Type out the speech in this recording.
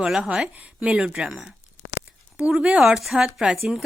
বলা হয় মেলোড্রামা। পূর্বে অর্থাৎ প্রাচীনকালে।